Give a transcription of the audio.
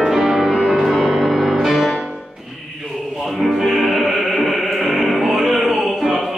위험한.